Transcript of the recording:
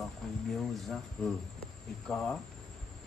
Kuigeuza ikawa.